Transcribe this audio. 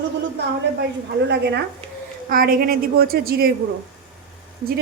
হলুদ হলুদ না হলে বেশ ভালো লাগে না। আর এখানে দিব হচ্ছে জিরের গুঁড়ো। জিরে।